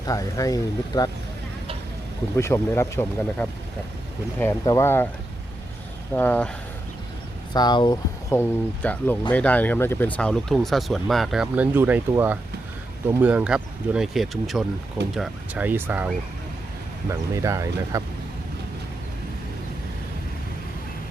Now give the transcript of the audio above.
ถ่ายให้มิตรรัก คุณผู้ชมได้รับชมกันนะครับ กับขุนแผนแต่ว่า ซาวคงจะลงไม่ได้นะครับน่าจะเป็นซาวลูกทุ่งซะส่วนมากนะครับ นั้นอยู่ในตัว เมืองครับ อยู่ในเขตชุมชนคงจะใช้ซาว หนังไม่ได้นะครับ